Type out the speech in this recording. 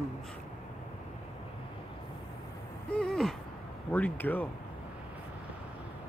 Where'd he go?